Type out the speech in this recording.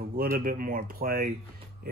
A little bit more play.